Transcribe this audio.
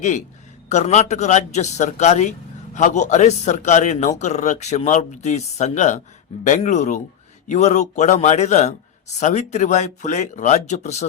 ಕರ್ನಾಟಕ ರಾಜ್ಯ ಸರ್ಕಾರಿ ಹಾಗೂ ಅರೆ ಸರ್ಕಾರಿ ನೌಕರರ ಕ್ಷೇಮಾಭಿವೃದ್ಧಿ ಸಂಘ, ಬೆಂಗಳೂರು ಇವರು ಕೊಡಮಾಡಿದ ಸಾವಿತ್ರಿಬಾಯಿ ಫುಲೆ ರಾಜ್ಯ ಪ್ರಶಸ್ತಿ.